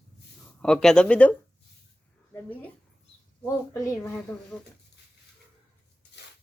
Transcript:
Okay, દબી દઉં. દબી દે. બહુ clean વાહે તો.